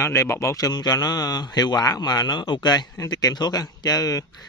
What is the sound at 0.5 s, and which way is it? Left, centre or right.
Speech, left.